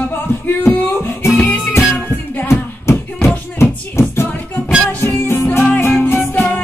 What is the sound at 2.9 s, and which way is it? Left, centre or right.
Music, left.